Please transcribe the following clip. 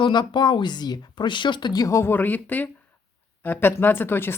На паузі. Про що ж тоді говорити 15 числа?